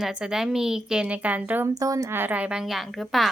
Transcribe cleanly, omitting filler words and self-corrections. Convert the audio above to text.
อาจจะได้มีเกณฑ์ในการเริ่มต้นอะไรบางอย่างหรือเปล่า